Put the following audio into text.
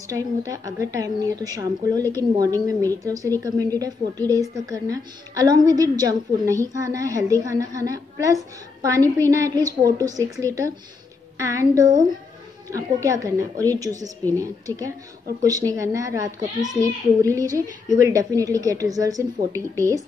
Time होता है। अगर टाइम नहीं है तो शाम को लो, लेकिन मॉर्निंग में मेरी तरफ से रिकमेंडेड है। 40 डेज़ तक करना है। Along with it junk food नहीं खाना है, हेल्दी खाना खाना है, प्लस पानी पीना है at least 4 to 6 litre. And आपको क्या करना है, और ये जूसेस पीने हैं, ठीक है, और कुछ नहीं करना है। रात को अपनी स्लीप पूरी लीजिए, you will definitely get results in 40 days।